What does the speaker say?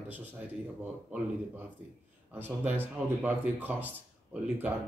The society about only the birthday. And sometimes how the birthday cost, only God.